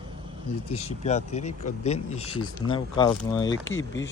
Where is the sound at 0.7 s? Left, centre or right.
Centre.